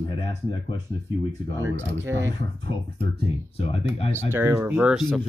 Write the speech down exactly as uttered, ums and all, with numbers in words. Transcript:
Had asked me that question a few weeks ago, I, would, I was probably around twelve or thirteen. So I think I, I Stereo reverse, so.